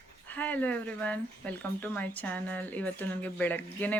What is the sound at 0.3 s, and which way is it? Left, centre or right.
Speech, centre.